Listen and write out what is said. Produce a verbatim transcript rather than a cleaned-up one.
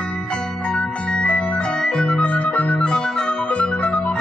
(no speech)